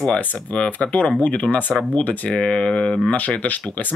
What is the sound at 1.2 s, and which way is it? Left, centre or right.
Speech, left.